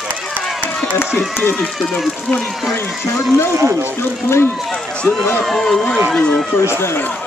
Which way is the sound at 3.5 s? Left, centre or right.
Right.